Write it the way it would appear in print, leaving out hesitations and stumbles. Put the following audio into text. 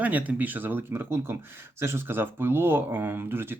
Тим більше, за великим рахунком, все, що сказав Пуйло, дуже чітко.